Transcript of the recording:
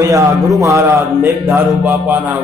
ગુરુ મહારાજ મેઘધારુ બાપાના.